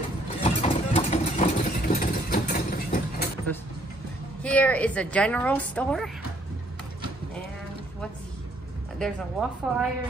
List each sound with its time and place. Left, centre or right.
0.4 s vehicle: centre
4.4 s a woman's voice: centre
8.9 s a woman's voice: centre